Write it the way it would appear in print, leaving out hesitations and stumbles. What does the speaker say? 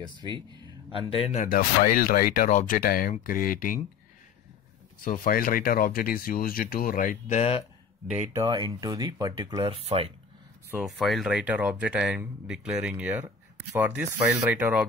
And then the FileWriter object I am creating. So FileWriter object is used to write the data into the particular file. So FileWriter object I am declaring here. For this FileWriter